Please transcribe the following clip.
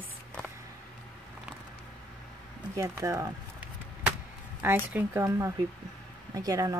I get the ice cream cone. I get another.